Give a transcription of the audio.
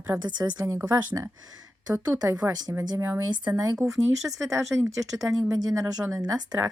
Naprawdę, co jest dla niego ważne. To tutaj właśnie będzie miało miejsce najgłówniejsze z wydarzeń, gdzie czytelnik będzie narażony na strach.